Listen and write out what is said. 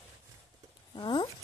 Ja.